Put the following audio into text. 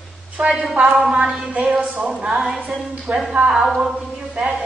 Try to borrow money, they are so nice, and Grandpa, I will give you back.